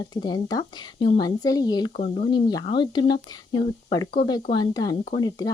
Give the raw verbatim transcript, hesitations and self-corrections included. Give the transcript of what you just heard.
ಆಗ್ತಿದೆ ಅಂತ ನೀವು ಮನಸ್ಸಲ್ಲಿ ಹೇಳ್ಕೊಂಡು, ನೀವು ಯಾವುದನ್ನ ನೀವು ಪಡ್ಕೋಬೇಕು ಅಂತ ಅಂದ್ಕೊಂಡಿರ್ತೀರ.